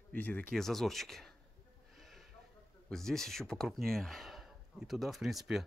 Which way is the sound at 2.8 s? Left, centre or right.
Centre.